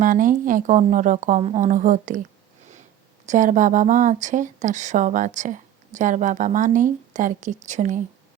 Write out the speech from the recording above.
মানেই এক অন্যরকম অনুভূতি। যার বাবা মা আছে তার সব আছে, যার বাবা মা নেই তার কিচ্ছু নেই।